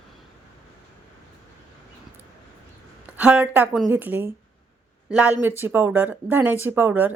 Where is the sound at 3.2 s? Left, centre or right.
Centre.